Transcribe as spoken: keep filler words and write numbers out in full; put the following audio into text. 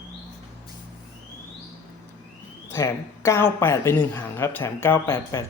แถม เก้าแปด ไปหนึ่งหางครับ แถม เก้าแปดแปด